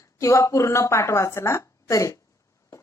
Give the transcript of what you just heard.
किंवा पूर्ण पाठ वाचला तरी.